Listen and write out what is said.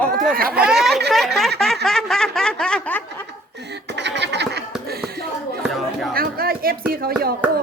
เอาโทรศัพท์มาไป หยอกหยอก เอาก็ FC เขาหยอกโอ้